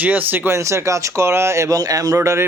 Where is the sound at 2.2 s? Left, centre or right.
Right.